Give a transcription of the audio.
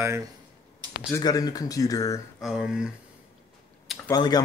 I just got a new computer. Finally got